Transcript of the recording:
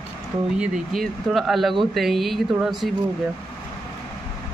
तो ये देखिए थोड़ा अलग होते हैं, ये थोड़ा सी वो हो गया।